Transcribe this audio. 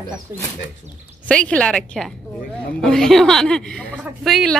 सही खिला रखा है। सही।